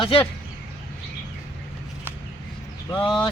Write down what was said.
શેઠ, બસ.